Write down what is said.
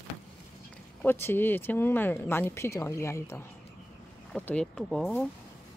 꽃이 정말 많이 피죠. 이 아이도. 꽃도 예쁘고.